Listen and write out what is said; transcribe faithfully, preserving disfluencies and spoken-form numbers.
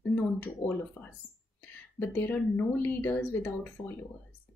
known to all of us. But there are no leaders without followers.